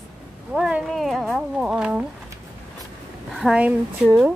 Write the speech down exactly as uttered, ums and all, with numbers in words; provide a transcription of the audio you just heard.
Muna ni ang amo ang time to.